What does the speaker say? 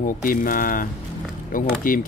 Hồ kim.